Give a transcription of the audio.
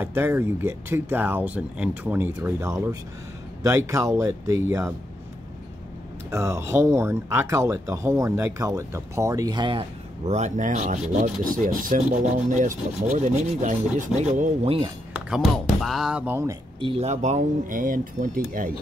Right there, you get $2,023. They call it the horn. I call it the horn. They call it the party hat. Right now, I'd love to see a symbol on this, but more than anything, we just need a little win. Come on, 5 on it, 11 and 28.